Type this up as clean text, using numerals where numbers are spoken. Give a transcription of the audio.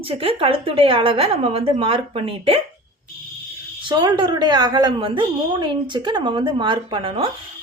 இன்ச்சுக்கு கழுத்துடைய அளவை நம்ம வந்து மார்க் பண்ணிட்டு ஷோல்டருடைய அகலம் வந்து 3 இன்ச்சுக்கு நம்ம வந்து மார்க் பண்ணணும்.